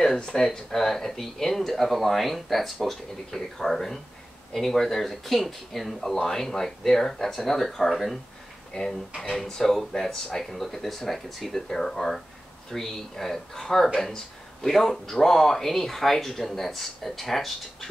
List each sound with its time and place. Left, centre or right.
0.0 s speech: centre
8.7 s speech: centre